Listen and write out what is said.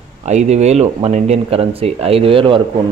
5,000 మన Indian currency 5,000 వరకు.